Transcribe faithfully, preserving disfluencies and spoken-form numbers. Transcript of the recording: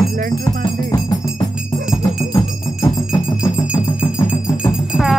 लेंटर बांध दे।